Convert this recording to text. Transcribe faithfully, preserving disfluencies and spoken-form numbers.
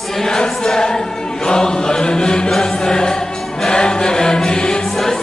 Seni özler, yollarını gözle, nerede verdiğin söz.